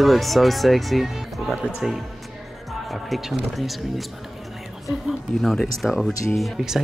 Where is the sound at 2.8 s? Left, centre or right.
Centre.